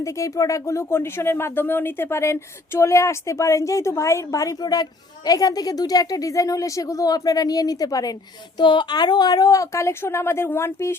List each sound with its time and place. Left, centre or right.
0.0 s speech: left
4.6 s a woman's voice: left
8.5 s speech: left